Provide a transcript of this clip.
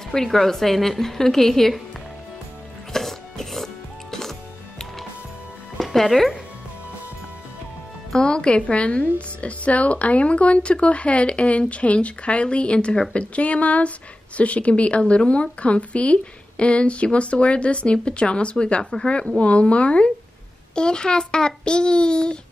Pretty gross, ain't it? Okay, here. Better? Okay, friends, so I am going to go ahead and change Kylie into her pajamas so she can be a little more comfy. And she wants to wear this new pajamas we got for her at Walmart. It has a bee.